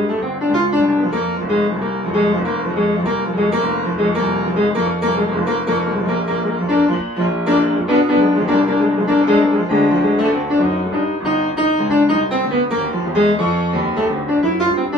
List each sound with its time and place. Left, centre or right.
8.5 s music: centre